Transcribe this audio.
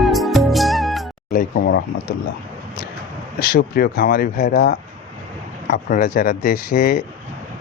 আলাইকুম রহমতুল্লাহ। সুপ্রিয় খামারি ভাইরা, আপনারা যারা দেশে